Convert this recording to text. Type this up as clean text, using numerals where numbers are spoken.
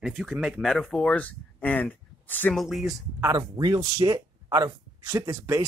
And if you can make metaphors and similes out of real shit, out of shit that's based